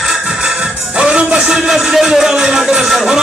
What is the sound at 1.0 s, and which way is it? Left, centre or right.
Music, right.